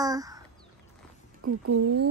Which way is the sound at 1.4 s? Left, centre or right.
Right.